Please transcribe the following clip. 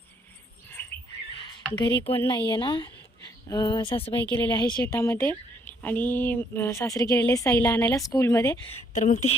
घरी कोण नाही आहे ना. सासूबाई गेलेले आहे शेतामध्ये आणि सासरे गेलेले साईला आणायला स्कूलमध्ये. तर मग ती.